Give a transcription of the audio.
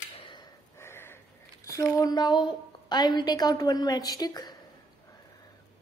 So now I will take out one matchstick.